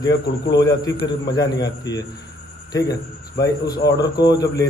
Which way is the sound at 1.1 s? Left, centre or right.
Centre.